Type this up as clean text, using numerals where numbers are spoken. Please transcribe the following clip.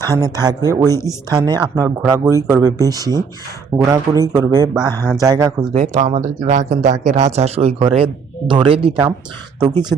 স্থানে থাকে ওই স্থানে আপনার ঘোরাঘুরি করবে, বেশি ঘোরাঘুরি করবে বা জায়গা খুঁজবে। তো আমাদের কিন্তু আগে রাজহাঁস ওই ঘরে ধরে দিতাম। তো কিছু।